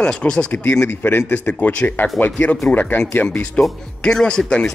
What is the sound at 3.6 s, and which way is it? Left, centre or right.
Speech, left.